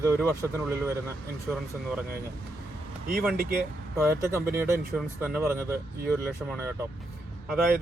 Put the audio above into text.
ഒരു വർഷത്തിനുള്ളിൽ വരുന്ന ഇൻഷുറൻസ് എന്ന് പറഞ്ഞു കഴിഞ്ഞാൽ ഈ വണ്ടിക്ക് ടൊയോട്ട കമ്പനിയുടെ ഇൻഷുറൻസ് തന്നെ പറഞ്ഞത് ഈ 1 ലക്ഷമാണ് കേട്ടോ. അതായത്.